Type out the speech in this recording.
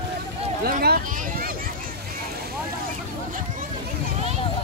Lên đó.